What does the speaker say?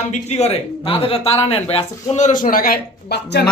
বিক্রি করে তাদের তারা নেন ভাই, আজকে 1500 টাকায় বাচ্চা।